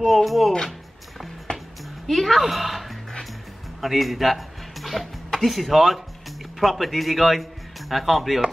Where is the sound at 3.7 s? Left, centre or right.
Centre.